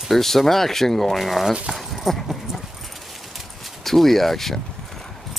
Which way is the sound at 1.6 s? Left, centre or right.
Centre.